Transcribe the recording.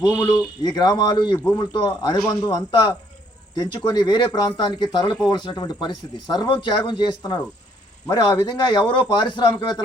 భూములు, ఈ గ్రామాలు, ఈ భూములతో అనుబంధం అంతా తెంచుకొని వేరే ప్రాంతానికి తరలిపోవలసినటువంటి పరిస్థితి. సర్వం త్యాగం చేస్తున్నారు. మరి ఆ విధంగా ఎవరో పారిశ్రామికవేత్తలు.